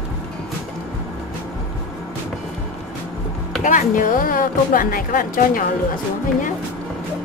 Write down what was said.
Các bạn nhớ công đoạn này các bạn cho nhỏ lửa xuống thôi nhé.